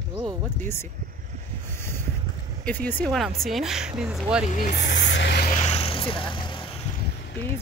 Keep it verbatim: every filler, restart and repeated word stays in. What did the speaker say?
Oh, what do you see? If you see what I'm seeing, this is what it is. You see that? It is.